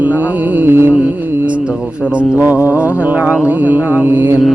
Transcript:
أستغفر الله العظيم.